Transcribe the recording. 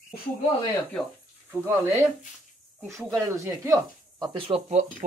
O fogão a lenha aqui, ó. Fogão a lenha, com fogareirozinho aqui, ó. Pra pessoa pôr.